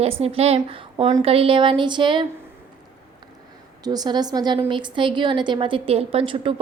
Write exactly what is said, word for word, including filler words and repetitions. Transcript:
ગેસની flame on કરી લેવાની છે. જો, સરસ મજાનું મિક્સ થઈ ગયું અને તેમાંથી તેલ પણ છૂટું.